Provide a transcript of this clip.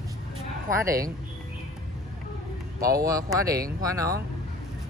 Khóa điện, bộ khóa điện, khóa nón.